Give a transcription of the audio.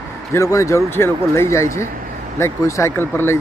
જે લોકોને જરૂર છે એ લોકો લઈ જાય છે. લાઈક કોઈ સાયકલ પર લઈ.